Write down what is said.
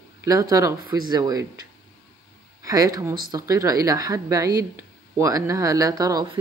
لا ترغب في الزواج، حياتها مستقرة إلى حد بعيد، وأنها لا ترغب في.